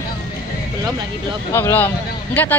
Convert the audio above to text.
Belum lagi, belum. Oh, belum. Enggak tadi.